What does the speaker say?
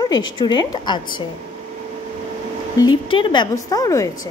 Restaurant আছে, লিফটের ব্যবস্থাও রয়েছে।